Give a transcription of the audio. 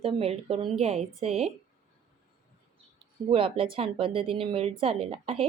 Melt करून घ्यायचं आहे. गूळ आपला छान पद्धतीने मेल्ट झालेला आहे.